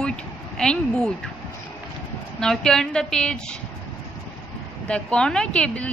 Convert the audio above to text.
And boot. Now turn the page. The corner table.